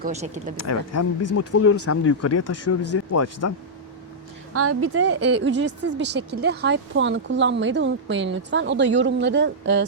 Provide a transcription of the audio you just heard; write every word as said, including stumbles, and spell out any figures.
O şekilde bize. Evet, hem biz motive oluyoruz hem de yukarıya taşıyor bizi bu açıdan. Aa, Bir de e, ücretsiz bir şekilde hype puanı kullanmayı da unutmayın lütfen. O da yorumları e,